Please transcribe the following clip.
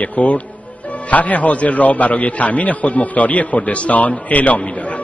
کرد طرح حاضر را برای تأمین خودمختاری کردستان اعلام می‌دارد.